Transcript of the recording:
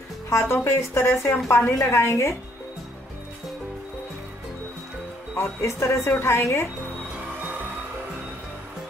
हाथों पे इस तरह से हम पानी लगाएंगे और इस तरह से उठाएंगे।